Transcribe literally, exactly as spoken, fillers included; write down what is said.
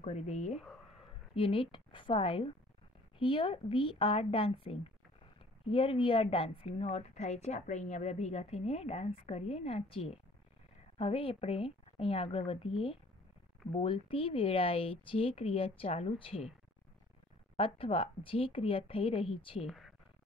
કરી દઈએ. Unit five, Here we are dancing. Here we are ડાન્સિંગનો અર્થ થાય છે આપણે અહીંયા બધા ભેગા થઈને ડાન્સ કરીએ, નાચીએ. હવે આપણે અહીંયા આગળ વધીએ. બોલતી વેળાએ જે ક્રિયા ચાલુ છે અથવા જે ક્રિયા થઈ રહી છે.